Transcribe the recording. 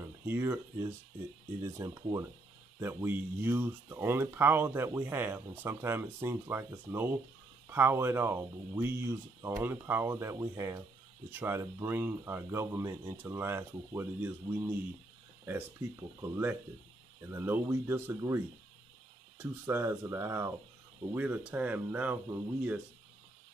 Here it is important that we use the only power that we have, and sometimes it seems like it's no power at all, but we use the only power that we have to try to bring our government into lines with what it is we need as people collected. And I know we disagree, two sides of the aisle, but we're at a time now when we as